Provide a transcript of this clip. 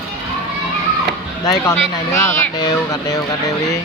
Đây còn bên này nữa, gặt đều, gặt đều, gặt đều đi.